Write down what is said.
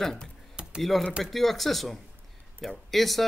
Y los respectivos accesos. Ya, esa.